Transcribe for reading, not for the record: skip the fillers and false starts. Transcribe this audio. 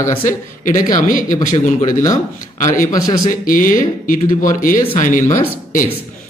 আছে, এটাকে আমি এ পাশে গুণ করে দিলাম। আর এ পাশে আছে a e to the power a sine inverse x।